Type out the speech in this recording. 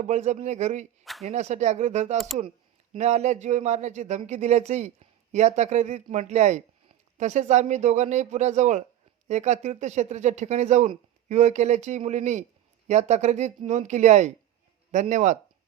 बळजबरीने घरी नेण्यासाठी आग्रह धरत असून न आल्यास जीवे मारण्याची धमकी दिल्याचेही या तक्रारीत म्हटले आहे. तसेच आम्ही दोघांनीही पुण्याजवळ एका तीर्थक्षेत्राच्या ठिकाणी जाऊन विवाह केल्याची मुलींनी या तक्रारीत नोंद केली आहे. धन्यवाद.